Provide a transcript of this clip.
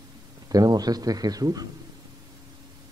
Tenemos este Jesús.